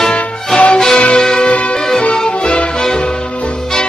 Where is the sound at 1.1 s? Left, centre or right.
Centre.